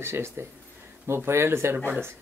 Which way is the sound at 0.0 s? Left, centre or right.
Right.